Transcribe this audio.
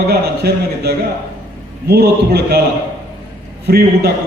ನಾನು ಚೇರ್ಮನ್ ಇದ್ದಾಗ 3 ಹೊತ್ತುಗಳ ಕಾಲ ಫ್ರೀ ಊಟ.